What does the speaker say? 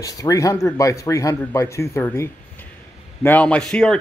It's 300 by 300 by 230. Now my CR